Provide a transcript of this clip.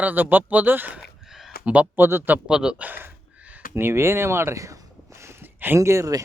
ಅದು ಬಪ್ಪದು ಬಪ್ಪದು ತಪ್ಪದು. ನೀವೇನೇ ಮಾಡಿರಿ, ಹೆಂಗೆ ಇರ್ರಿ.